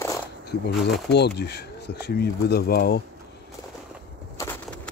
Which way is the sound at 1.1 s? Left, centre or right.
Left.